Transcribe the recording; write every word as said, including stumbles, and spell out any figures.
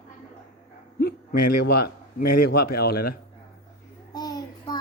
แม่เรียกว่า แม่เรียกว่าไปเอาอะไรนะ ไป